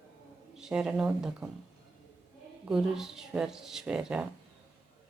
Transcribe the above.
శరణోదకం గురుశ్వర.